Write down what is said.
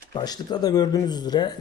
Başlıkta da gördüğünüz üzere.